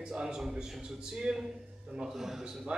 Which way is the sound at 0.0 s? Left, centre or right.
Centre.